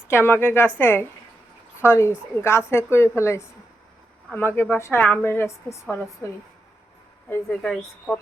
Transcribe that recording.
আজকে আমাকে গাছে, সরি গাছে করে ফেলাইছি, আমাকে বাসায় আমের আজকে সরাসরি। এই যে গাইস, কত।